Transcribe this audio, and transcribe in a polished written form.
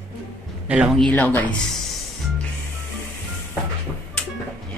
Dalawang ilaw, guys.